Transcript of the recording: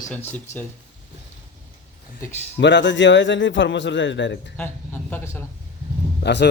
रिलेशनशिपचे अध्यक्ष. बरं, आता जेवायचं आणि फार्मसवर जायचं डायरेक्ट. हाय, आत्ता कशाला? असं.